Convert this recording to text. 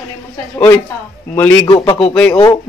Oy, maligo pa ko kay oh.